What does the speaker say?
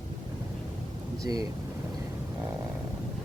যে।